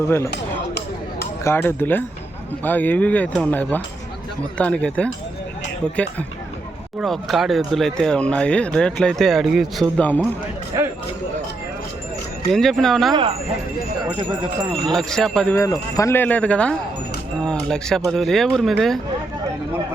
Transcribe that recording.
వేలు కాడెద్దులే బాగా హెవీగా అయితే ఉన్నాయి బా మొత్తానికైతే. ఓకే, కూడా ఒక కాడి ఎద్దులు అయితే ఉన్నాయి. రేట్లు అయితే అడిగి చూద్దాము. ఏం చెప్పినావునా? 1,10,000. పనిలే లేదు కదా? 1,10,000. ఏ ఊరు మీది?